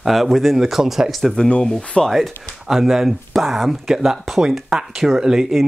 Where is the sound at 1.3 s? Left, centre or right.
Left.